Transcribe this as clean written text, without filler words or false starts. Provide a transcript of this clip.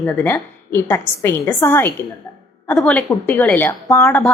ചെയ്യുന്നതിന് ഈ Tux paint സഹായിക്കുന്നുണ്ട്. അതുപോലെ കുട്ടികളിൽ പാഠഭാഗ